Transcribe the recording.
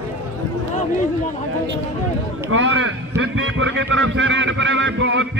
और सिद्धिपुर की तरफ से रेड पर है बहुत।